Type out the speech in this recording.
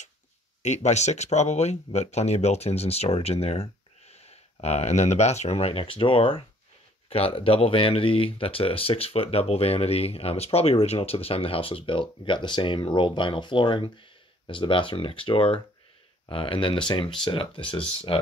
8 by 6 probably, but plenty of built-ins and storage in there. And then the bathroom right next door. Got a double vanity. That's a 6-foot double vanity. It's probably original to the time the house was built. You've got the same rolled vinyl flooring as the bathroom next door. And then the same setup. This is